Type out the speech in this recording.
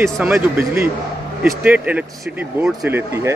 इस समय जो बिजली state electricity board से लेती है।